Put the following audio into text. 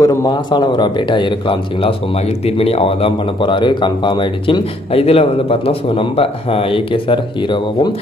ஒரு மாசான ஒரு அப்டேட்டாக இருக்கலாம், சரிங்களா? ஸோ மகிழ் திருமேனி அவர் தான் பண்ண போகிறாரு, கன்ஃபார்ம் ஆகிடுச்சு. இதில் வந்து பார்த்தோன்னா ஸோ நம்ம ஏகே சார் ஹீரோவாகவும்.